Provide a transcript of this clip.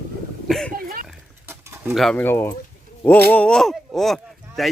ครับ ครับผม โอ้ โอ้ โอ้ โอ้